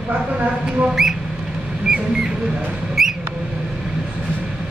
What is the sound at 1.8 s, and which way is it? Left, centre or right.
Rodents, centre.